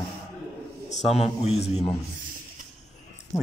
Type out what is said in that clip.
Самом уязвимом. Ну,